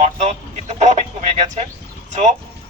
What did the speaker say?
গন্ধ কিন্তু খুবই কমে গেছে। সো